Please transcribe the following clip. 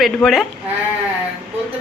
পেট ভরে। হ্যাঁ, বলতে।